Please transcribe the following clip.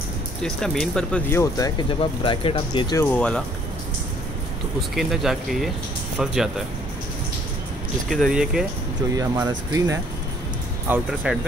तो इसका main purpose ये होता है कि जब आप ब्रैकेट आप देते हो वो वाला, तो उसके अंदर जाके ये फंस जाता है, जिसके ज़रिए के जो ये हमारा स्क्रीन है आउटर साइड में।